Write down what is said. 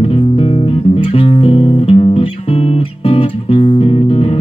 (no speech)